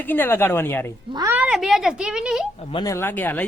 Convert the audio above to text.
કિને લગાડવાની યાર? મારે 2023 નહીં. મને લાગે આ લઈ.